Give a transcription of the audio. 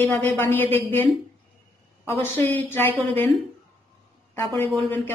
এইভাবে বানিয়ে দেখবেন, অবশ্যই ট্রাই করবেন, তারপরে বলবেন।